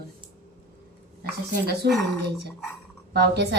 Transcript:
अशा शेंगा सोलून घ्यायच्या पावट्या.